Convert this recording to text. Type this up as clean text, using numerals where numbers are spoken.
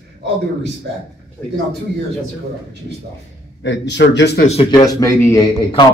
All due respect, 2 years we'll put up with your stuff. Sir, just to suggest maybe a